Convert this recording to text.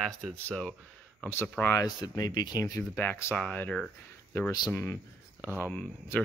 So I'm surprised it maybe came through the backside, or there was some